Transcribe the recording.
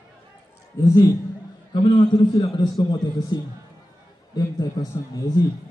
You see? Come on to the feel I just come out of sing them type of song, you see?